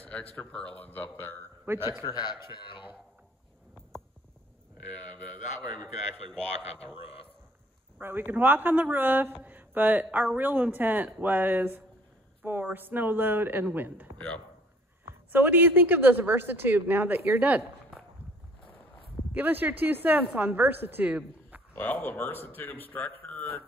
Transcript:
Extra purlins up there. Extra hat channel. And that way we can actually walk on the roof. Right, we can walk on the roof, but our real intent was for snow load and wind. Yep. So what do you think of this Versatube now that you're done? Give us your 2 cents on Versatube. Well, the Versatube structure